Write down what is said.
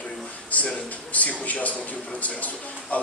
Серед всіх учасників процесу. Але